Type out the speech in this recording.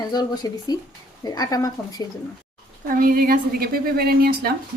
জল বসে দিছি, আটা মাখাবো সেই জন্য। তো আমি এই যে গাছের দিকে পেঁপে পেরে নিয়ে আসলাম।